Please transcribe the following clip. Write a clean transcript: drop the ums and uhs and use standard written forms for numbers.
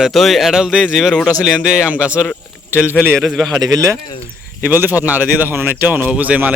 তো এডে অইলদে যিবা রুট আছিল, ইয়ান দি আম গাছর ঠেল ফেলিয়েরে যিবা হাডি ফেললে, ইবা অইলদে ফথ নাড়ি দিয়ে দে, হনো নাইট্টা হনো বুঝে মালিক।